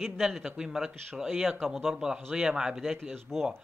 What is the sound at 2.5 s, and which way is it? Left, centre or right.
Speech, centre.